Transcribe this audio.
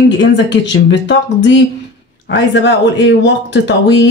In the kitchen، بتقضي، عايزة بقى أقول إيه، وقت طويل.